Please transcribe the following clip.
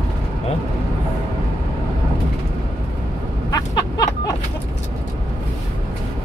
어?